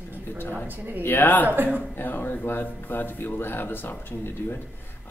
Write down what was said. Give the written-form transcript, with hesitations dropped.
Good time. Opportunity. Yeah, we're glad to be able to have this opportunity to do it.